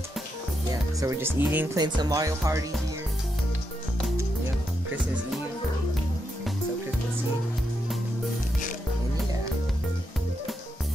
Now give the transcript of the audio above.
Yeah, so we're just eating, playing some Mario Party here. Yep, Christmas Eve. So Christmas Eve. And yeah.